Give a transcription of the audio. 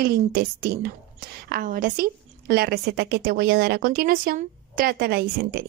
El intestino. Ahora sí, la receta que te voy a dar a continuación trata la disentería.